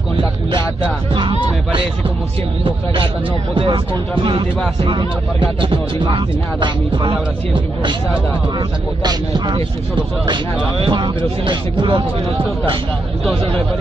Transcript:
Con la culata, me parece como siempre un dos fragatas. No podés contra mí, te vas a ir en alpargatas. No rimaste nada, mi palabra siempre improvisada. Querés acotarme, me parece solo sos nada. Pero sin el seguro porque no explota. Entonces me parece.